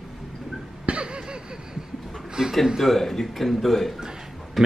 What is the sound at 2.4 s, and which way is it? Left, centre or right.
Speech, centre.